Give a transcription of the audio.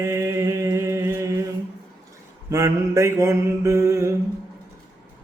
மண்டை கொண்டு.